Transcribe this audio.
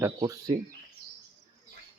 করছি।